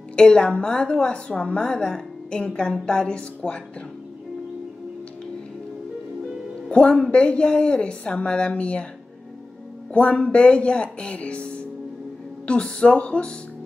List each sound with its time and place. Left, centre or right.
0.1 s a woman's voice: centre
6.7 s speech: left
9.9 s speech: left